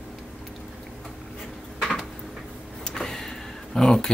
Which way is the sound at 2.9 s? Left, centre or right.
Centre.